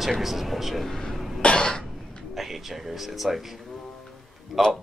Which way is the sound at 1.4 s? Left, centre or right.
Left.